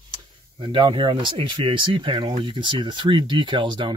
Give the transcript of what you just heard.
And down here on this HVAC panel, you can see the three decals down